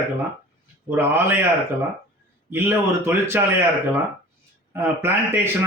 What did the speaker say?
இருக்கலாம், ஒரு ஆலையாக இருக்கலாம், இல்லை ஒரு தொழிற்சாலையாக இருக்கலாம், பிளான்டேஷனாக.